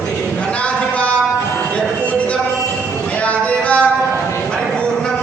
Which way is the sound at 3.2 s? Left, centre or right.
Left.